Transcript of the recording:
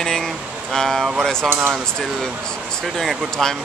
What I saw now, I'm still doing a good time.